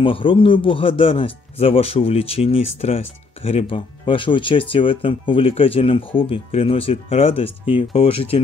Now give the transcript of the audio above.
Огромную благодарность за ваше увлечение и страсть к грибам. Ваше участие в этом увлекательном хобби приносит радость и положительный.